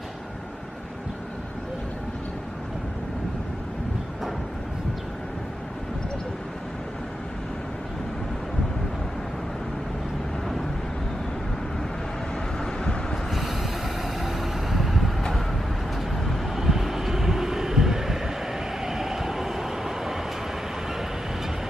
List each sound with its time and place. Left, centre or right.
12.5 s vehicle: left
13.3 s a sound: centre
16.5 s vehicle: centre